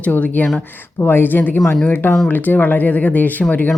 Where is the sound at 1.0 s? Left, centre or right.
Left.